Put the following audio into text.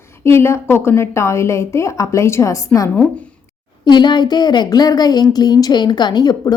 ఇలా coconut oil అయితే apply చేస్తున్నాను. ఇలా అయితే రెగ్యులర్గా ఏం క్లీన్ చేయను, కానీ ఎప్పుడో.